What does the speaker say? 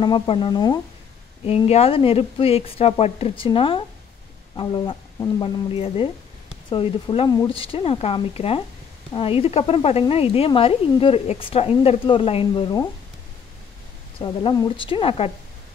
கவனமாக பண்ணணும். எங்கேயாவது நெருப்பு எக்ஸ்ட்ரா பட்டுருச்சுன்னா அவ்வளோதான், ஒன்றும் பண்ண முடியாது. ஸோ இது ஃபுல்லாக முடிச்சுட்டு நான் காமிக்கிறேன். இதுக்கப்புறம் பார்த்திங்கன்னா இதே மாதிரி இங்கே ஒரு எக்ஸ்ட்ரா இந்த இடத்துல ஒரு லைன் வரும். ஸோ அதெல்லாம் முடிச்சுட்டு நான் கட்.